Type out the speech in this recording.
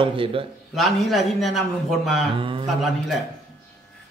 ลงเพจด้วย ร้านนี้แหละที่แนะนำลุงพลมาตัดร้านนี้แหละ